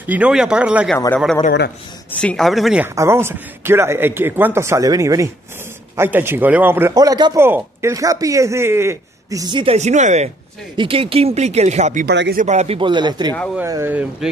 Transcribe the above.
Y no voy a apagar la cámara, para. Sí, a ver, vení, vamos. ¿Qué hora? ¿Cuánto sale? Vení, vení. Ahí está el chico, le vamos a poner. Hola, capo. El Happy es de 17 a 19. Sí. ¿Y qué implica el Happy para que sepa la people del stream? Hour.